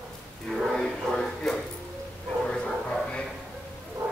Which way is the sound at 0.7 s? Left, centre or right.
Centre.